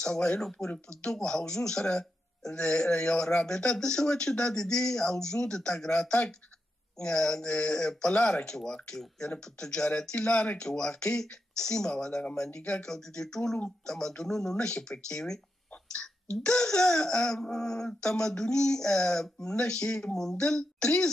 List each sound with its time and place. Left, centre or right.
0.0 s speech: centre
15.7 s a sound: centre
16.4 s speech: centre